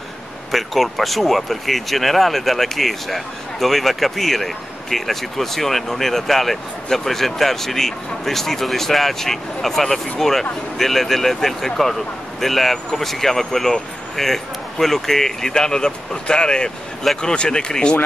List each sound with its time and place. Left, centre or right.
0.5 s speech: centre